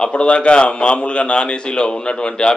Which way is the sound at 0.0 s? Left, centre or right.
Left.